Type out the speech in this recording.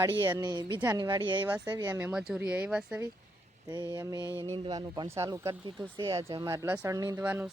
વાડીએ અને બીજાની વાડીએ આવ્યા છે, અમે મજૂરી આવ્યા છે. તે અમે અહીંયા નીંદવાનું પણ ચાલુ કરી દીધું છે. આજે અમારે લસણ નીંદવાનું.